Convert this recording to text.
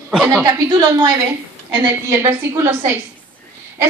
En el capítulo 9 y el versículo 6.